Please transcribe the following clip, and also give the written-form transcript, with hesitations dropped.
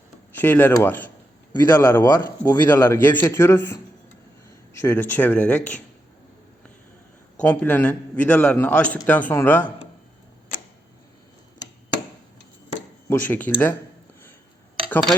Şeyleri var. Vidaları var. Bu vidaları gevşetiyoruz. Şöyle çevirerek komplenin vidalarını açtıktan sonra bu şekilde kafayı